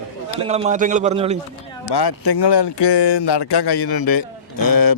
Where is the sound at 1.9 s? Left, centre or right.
Left.